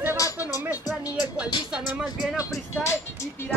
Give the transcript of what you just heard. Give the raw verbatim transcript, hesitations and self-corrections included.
Ese vato no mezcla ni ecualiza, nada más viene a freestyle y tira.